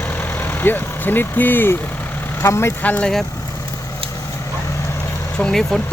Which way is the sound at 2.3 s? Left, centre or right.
Left.